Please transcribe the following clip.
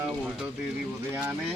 1వ తేదీ ఉదయాన్నే.